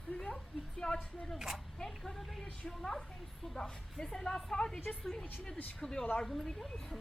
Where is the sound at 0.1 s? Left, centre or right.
Left.